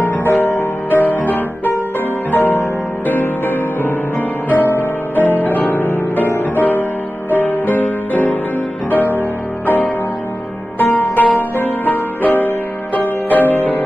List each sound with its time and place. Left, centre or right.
0.0 s music: left
10.8 s music: left